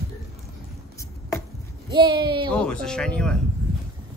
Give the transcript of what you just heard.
Yay! Oh, it's a shiny one.